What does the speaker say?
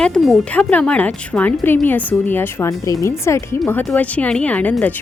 मोठ्या प्रमाणात श्वानप्रेमी असून या श्वानप्रेमींसाठी महत्त्वाची आणि आनंदाची.